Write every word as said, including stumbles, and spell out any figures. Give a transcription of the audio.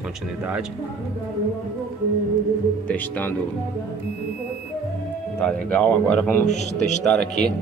Continuidade. Testando, tá legal. Agora vamos testar aqui.